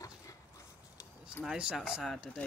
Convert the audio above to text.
It's nice outside today.